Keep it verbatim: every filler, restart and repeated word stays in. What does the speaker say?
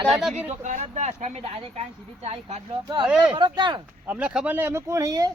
દાદાગીરી તો કર જ દે. તમે ડાયરેક્ટ આઈને સીધી ચાવી કાઢ લો. તો અરે. બરોબર તાણ. અમને ખબર નહીં અમે કોણ છીએ.